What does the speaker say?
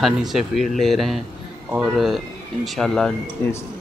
आसानी से फीड ले रहे हैं और इंशाल्लाह इस।